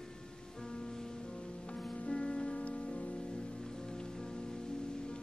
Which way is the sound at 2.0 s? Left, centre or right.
Left.